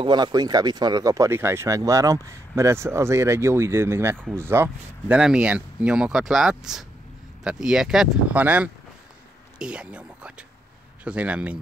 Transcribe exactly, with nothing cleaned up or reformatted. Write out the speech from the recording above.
Van, akkor inkább itt maradok a padiknál és megvárom, mert ez azért egy jó idő, míg meghúzza, de nem ilyen nyomokat látsz, tehát ilyeket, hanem ilyen nyomokat. És azért nem mind.